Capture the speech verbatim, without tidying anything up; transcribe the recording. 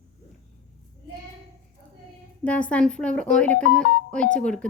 ഇതാ സൺഫ്ലവർ ഓയിലൊക്കെ ഒന്ന് ഒഴിച്ച് കൊടുക്കുന്നു.